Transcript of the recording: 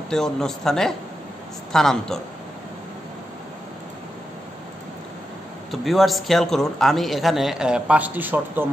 অন্য স্থানে স্থানান্তর। তো ভিউয়ার্স খেয়াল করুন, আমি এখানে পাঁচটি শর্ত।